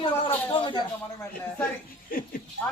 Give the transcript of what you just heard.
போங்க. சரி.